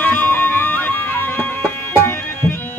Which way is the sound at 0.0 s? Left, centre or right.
Left.